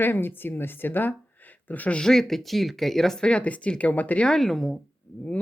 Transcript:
Душевні цінності, да? Тому що жити тільки і розтворятись тільки в матеріальному, ну,